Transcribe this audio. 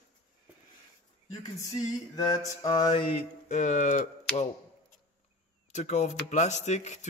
You can see that I, took off the plastic to